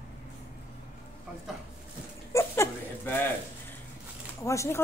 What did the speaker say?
ما بيحبهاش. هو عشان.